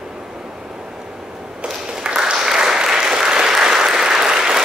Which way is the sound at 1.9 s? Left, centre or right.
Right.